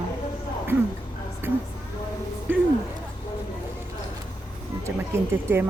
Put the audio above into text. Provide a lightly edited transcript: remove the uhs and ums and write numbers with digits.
มันจะมากินเจเจ.